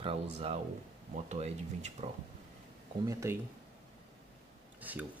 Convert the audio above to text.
Para usar o Moto Edge 20 Pro. Comenta aí se eu